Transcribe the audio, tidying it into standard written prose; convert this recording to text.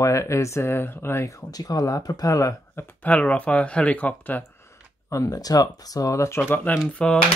Is like, what do you call that? Propeller. A propeller off a helicopter on the top. So that's what I got them for.